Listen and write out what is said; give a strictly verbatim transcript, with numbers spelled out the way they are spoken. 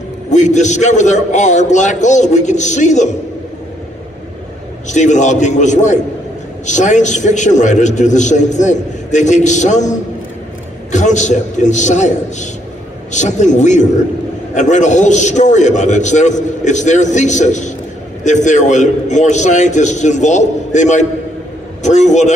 We discover there are black holes. We can see them. Stephen Hawking was right. Science fiction writers do the same thing. They take some concept in science, something weird, and write a whole story about it. It's their, it's their thesis. If there were more scientists involved, they might prove whatever.